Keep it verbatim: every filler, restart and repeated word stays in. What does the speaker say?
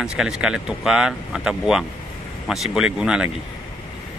Sekali-sekali tukar atau buang, masih boleh guna lagi.